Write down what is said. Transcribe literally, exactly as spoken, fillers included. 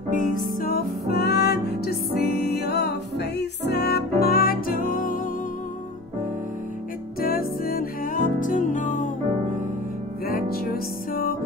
Be so fine to see your face at my door. It doesn't help to know that you're so.